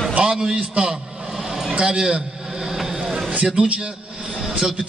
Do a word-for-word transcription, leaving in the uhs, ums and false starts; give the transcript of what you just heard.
Anul ăsta care se duce, să-l.